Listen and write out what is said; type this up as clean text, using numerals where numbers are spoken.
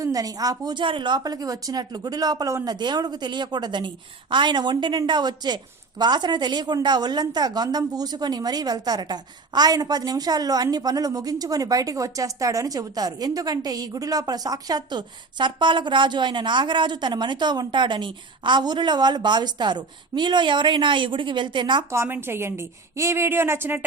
ఉందని, ఆ పూజారి లోపలికి వచ్చినట్లు గుడి లోపల ఉన్న దేవుడికి తెలియకూడదని, ఆయన ఒంటి నిండా వచ్చే వాసన తెలియకుండా ఒళ్ళంతా గంధం పూసుకొని మరీ వెళ్తారట. ఆయన 10 నిమిషాల్లో అన్ని పనులు ముగించుకొని బయటికి వచ్చేస్తాడు అని చెబుతారు. ఎందుకంటే ఈ గుడి లోపల సాక్షాత్తు సర్పాలకు రాజు అయిన నాగరాజు తన మనితో ఉంటాడని ఆ ఊరిలో వాళ్ళు భావిస్తారు. మీలో ఎవరైనా ఈ గుడికి వెళ్తే నాకు కామెంట్ చేయండి. ఈ వీడియో నచ్చినట్టు.